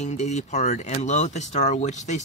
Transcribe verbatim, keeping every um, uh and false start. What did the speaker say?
They departed, and lo, the star which they